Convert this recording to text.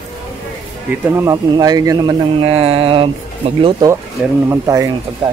Dito naman, kung ayaw niyo naman ng magluto, meron naman tayong pagkain.